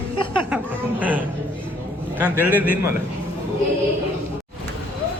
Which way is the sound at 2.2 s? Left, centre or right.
Centre.